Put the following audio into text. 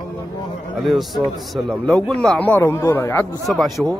عليه الصلاة والسلام. لو قلنا أعمارهم دول يعدوا ال7 شهور.